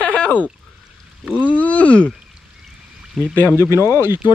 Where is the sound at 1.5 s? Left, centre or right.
Left.